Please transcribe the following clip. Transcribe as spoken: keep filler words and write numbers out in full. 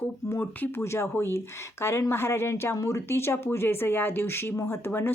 खूप मोठी पूजा होईल, कारण महाराजांच्या मूर्तीच्या पूजेचं या दिवशी महत्त्व.